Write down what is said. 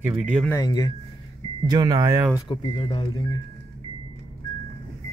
की वीडियो बनाएंगे, जो ना आया उसको पिज़्ज़ा डाल देंगे।